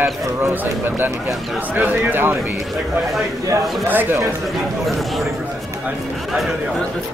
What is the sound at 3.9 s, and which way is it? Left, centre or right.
Speech, right.